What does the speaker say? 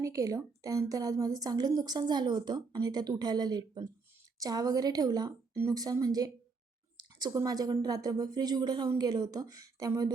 केलं. त्यानंतर आज माझं चांगलंच नुकसान झालं होतं आणि त्यात उठायला लेट पण. चहा वगैरे ठेवला. नुकसान म्हणजे चुकून माझ्याकडून रात्रभर फ्रीज उघडं राहून गेलं होतं, त्यामुळे.